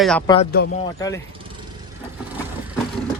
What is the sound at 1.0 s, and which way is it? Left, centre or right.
Speech, centre.